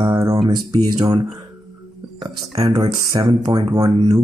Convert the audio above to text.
ROM is based on Android 7.1.